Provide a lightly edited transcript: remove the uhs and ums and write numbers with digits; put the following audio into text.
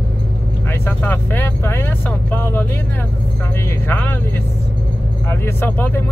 Aí Santa Fé, aí é São Paulo ali, né? Aí Jales. Ali em São Paulo tem